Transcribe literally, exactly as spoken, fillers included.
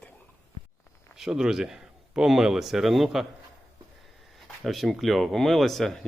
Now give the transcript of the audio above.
Що, друзі, помилася ренуха. В общем, кльово помилася.